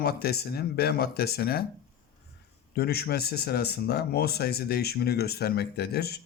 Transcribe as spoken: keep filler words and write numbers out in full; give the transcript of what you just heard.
Maddesinin B maddesine dönüşmesi sırasında mol sayısı değişimini göstermektedir.